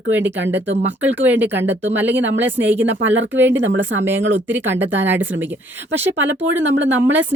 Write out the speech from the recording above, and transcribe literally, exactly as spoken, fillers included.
വേണ്ടി കണ്ടെത്തും, മക്കൾക്ക് വേണ്ടി കണ്ടെത്തും, അല്ലെങ്കിൽ നമ്മളെ സ്നേഹിക്കുന്ന പലർക്ക് വേണ്ടി നമ്മൾ സമയങ്ങൾ ഒത്തിരി കണ്ടെത്താനായിട്ട് ശ്രമിക്കും. പക്ഷെ പലപ്പോഴും നമ്മൾ നമ്മളെ.